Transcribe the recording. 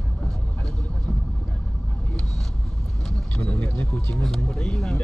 Cuman uniknya kucingnya banyak.